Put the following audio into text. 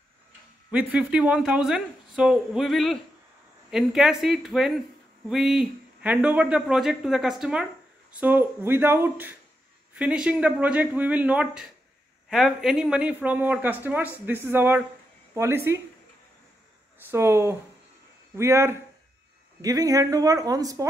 With 51,000. So we will encash it when we hand over the project to the customer. So without finishing the project, we will not have any money from our customers. This is our policy. So we are giving handover on spot.